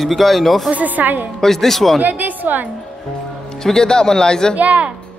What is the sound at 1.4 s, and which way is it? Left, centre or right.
Speech, centre.